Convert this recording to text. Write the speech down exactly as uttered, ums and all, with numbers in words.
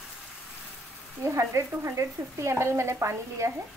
ये hundred to hundred fifty M L मैंने पानी लिया है।